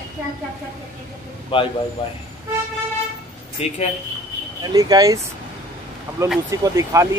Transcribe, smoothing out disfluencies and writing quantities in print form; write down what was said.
Bye bye bye. ठीक है। चलिए गाइस, हम लोग लूसी को दिखा लिए।